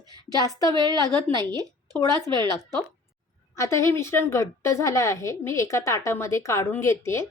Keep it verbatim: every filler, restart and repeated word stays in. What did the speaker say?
जास्त वेळ लागत नाही आहे, थोडाच वेळ लागतो. आता हे मिश्रण घट्ट झालं आहे. मी एका ताटामध्ये काढून घेते.